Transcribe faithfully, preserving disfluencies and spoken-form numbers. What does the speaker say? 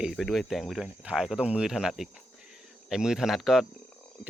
ไปด้วยแต่งไปด้วยถ่ายก็ต้องมือถนัดอีก ไอ้มือถนัดก็